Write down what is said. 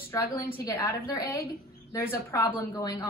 Struggling to get out of their egg, there's a problem going on.